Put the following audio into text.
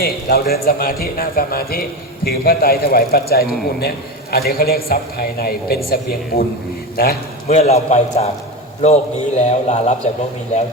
เราเดินสมาธินั่งสมาธิถือพระไตรถวายปัจจัยทุกบุญเนี่ยอันนี้เขาเรียกทรัพย์ภายในเป็นเสบียงบุญนะเมื่อเราไปจากโลกนี้แล้วลาลับจากโลกนี้แล้ว